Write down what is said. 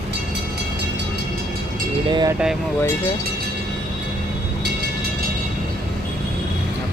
ఈడే આ ટાઈમ હોય છે.